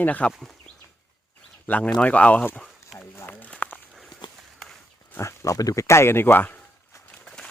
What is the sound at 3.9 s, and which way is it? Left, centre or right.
Walk, centre.